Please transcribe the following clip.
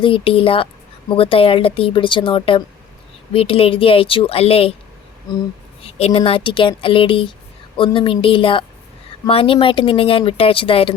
കിട്ടിയില്ല. മുഖത്ത് അയാളുടെ തീ പിടിച്ച നോട്ടം. വീട്ടിലെഴുതി അയച്ചു അല്ലേ? എന്നെ നാറ്റിക്കാൻ അല്ലേടി? ഒന്നും മിണ്ടിയില്ല. മാന്യമായിട്ട് നിന്നെ ഞാൻ വിട്ടയച്ചതായിരുന്നു.